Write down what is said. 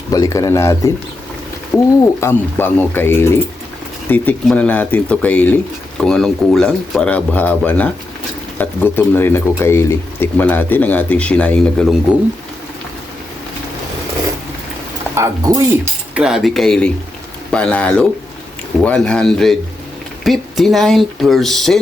Balikan na natin. Oo, ang bango, Kaili. Titikman na natin to, Kaili, kung anong kulang para haba na. At gutom na rin ako, Kaili. Tikman natin ang ating sinaing na galunggong. Agoy! Grabe, Kaili. Panalo. 159%